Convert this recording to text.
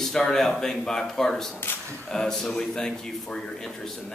Start out being bipartisan, so we thank you for your interest in that.